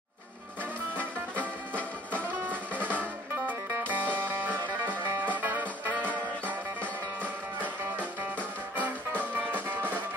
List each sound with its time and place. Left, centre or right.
0.9 s music: centre
2.4 s music: right
9.3 s music: right